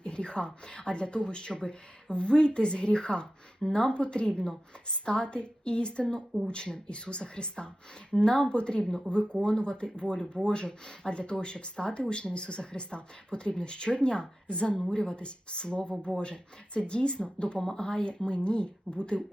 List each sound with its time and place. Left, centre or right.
0.0 s speech: left
10.7 s speech: left
11.1 s speech: left